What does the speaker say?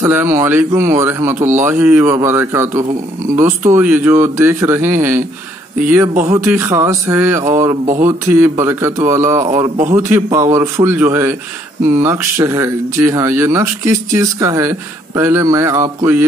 अस्सलामुअलैकुम वरहमतुल्लाहि वबरकातुहू। दोस्तों, ये जो देख रहे हैं ये बहुत ही ख़ास है और बहुत ही बरकत वाला और बहुत ही पावरफुल जो है नक्श है। जी हाँ, ये नक्श किस चीज़ का है पहले मैं आपको ये